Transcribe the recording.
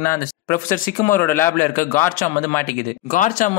அந்த ப்ரொஃபசர் சிக்கமோரோட லேப்ல இருக்க கார்சாம் வந்து மாட்டிக்குது. கார்சாம்.